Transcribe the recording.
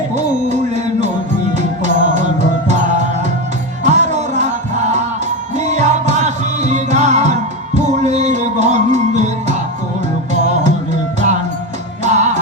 ফুল নদী করতান আরো রাখা দিয়া বাসি গান, ফুলের গন্ধে আকুল করে প্রাণ।